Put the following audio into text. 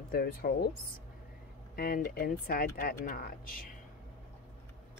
Those holes and inside that notch.